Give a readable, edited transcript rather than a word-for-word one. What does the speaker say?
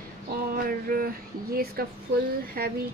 और ये इसका फुल हैवी।